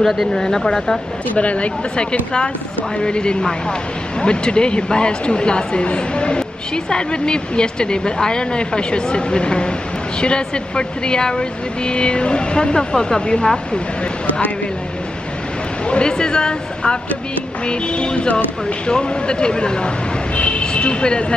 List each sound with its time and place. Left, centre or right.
0.3 s speech: centre
1.3 s speech: left
3.0 s speech: left
15.9 s speech: left
20.3 s speech: left